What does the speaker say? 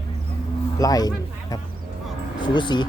ไล่ครับ สูสี